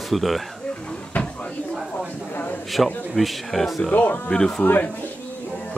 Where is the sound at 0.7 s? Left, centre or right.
Left.